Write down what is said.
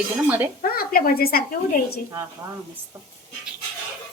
ना मध्ये. हा, आपल्या भजेसारखे होऊ द्यायचे. हा हा, मस्त.